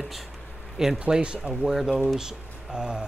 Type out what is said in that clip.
In place of where those